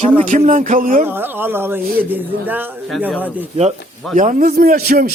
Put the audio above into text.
Şimdi kimle kalıyorsun? Allah'ın yedisinde vefat etti. Ya, yalnız mı yaşıyorsun?